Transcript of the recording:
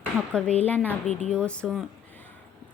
ఒకవేళ నా వీడియోస్.